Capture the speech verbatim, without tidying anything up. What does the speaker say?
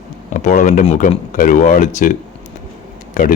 അപ്പോൾ അവന്റെ മുഖം കരുവാളിച്ച്.